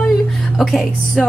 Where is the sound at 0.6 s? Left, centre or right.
Centre.